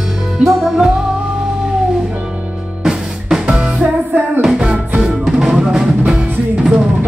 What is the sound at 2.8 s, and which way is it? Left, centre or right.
Music, centre.